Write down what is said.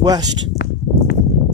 West.